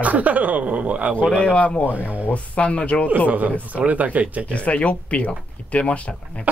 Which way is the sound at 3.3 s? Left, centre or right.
Right.